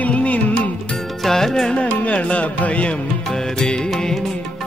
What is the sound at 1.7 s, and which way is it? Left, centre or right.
Music, left.